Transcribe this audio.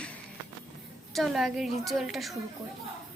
চলো আগে রিচুয়ালটা শুরু করি।